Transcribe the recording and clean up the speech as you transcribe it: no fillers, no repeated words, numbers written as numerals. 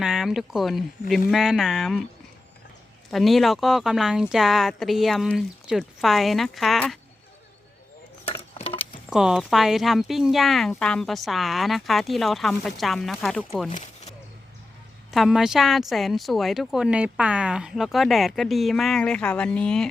น้ำทุกคนริมแม่น้ำ ตอนนี้เราก็กำลังจะเตรียมจุดไฟนะคะ ก่อไฟทำปิ้งย่างตามประสานะคะ ที่เราทำประจำนะคะทุกคน ธรรมชาติแสนสวยทุกคนในป่า แล้วก็แดดก็ดีมากเลยค่ะวันนี้